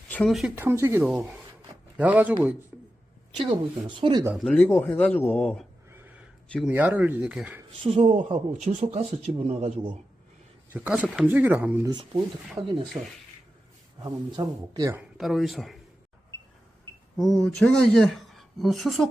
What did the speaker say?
청식 탐지기로 야가지고 찍어보니까 소리도 안 들리고 해가지고 지금 야를 이렇게 수소하고 질소가스 집어넣어 가지고 가스 탐지기로 한번 누수 포인트 확인해서 한번 잡아볼게요. 따로 있어. 제가 이제 수소.